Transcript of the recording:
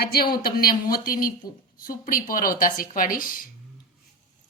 આજે હું તમને મોતીની સુપડી પરોવતા શીખવાડીશ.